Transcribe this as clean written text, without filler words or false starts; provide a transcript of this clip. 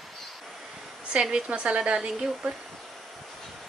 Sandwich मसाला डालेंगे ऊपर।